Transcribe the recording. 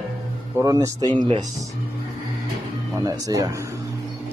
Puro ni stainless. Mana siya.